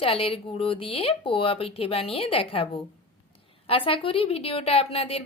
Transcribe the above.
চালের গুঁড়ো দিয়ে পোয়া পিঠে বানিয়ে দেখাবো। আশা করি ভিডিওটা আপনাদের